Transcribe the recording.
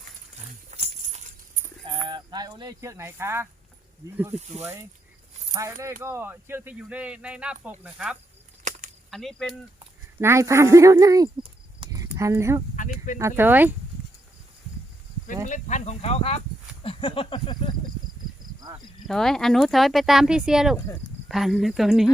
พลายโอเล่เชือกไหนคะหญิงคนสวยพลายโอเล่ก็เชือกที่อยู่ในหน้าปกนะครับ อันนี้เป็น นายพันแล้วนาย พันแล้ว อันนี้เป็น เอาถอย เป็นเมล็ดพันธุ์ของเขาครับ ถอยอนุถอยไปตามพี่เสียลูกพันแล้วตัวนี้